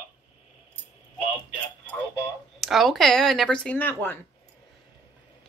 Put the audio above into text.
Love, Death, and Robots. Okay, I never seen that one.